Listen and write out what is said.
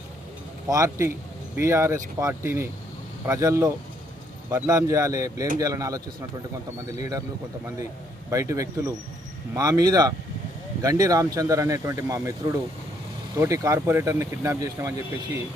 Party BRS పార్టీని ప్రజల్లో బద్నాం చేయాలి, బ్లేమ్ చేయాలని ఆలోచిస్తున్నటువంటి కొంతమంది లీడర్లు, కొంతమంది బయటి వ్యక్తులు మా మీద గండి రామచందర్ అనేటువంటి మా మిత్రుడు తోటి కార్పొరేటర్ని కిడ్నాప్ చేసినామని చెప్పేసి.